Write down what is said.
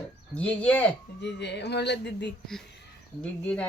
जिजे. जिजे म्हणलं दीदी. दिदी.